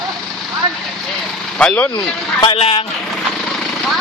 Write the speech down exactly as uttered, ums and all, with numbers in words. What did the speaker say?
วัยรุ่นไฟแรง